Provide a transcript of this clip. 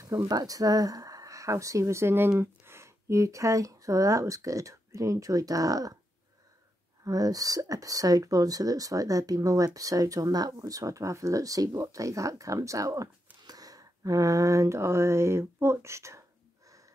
Gone back to the house he was in UK, so that was good. Really enjoyed that. That's episode 1, so it looks like there'll be more episodes on that one, so I'd have a look, see what day that comes out on. And I watched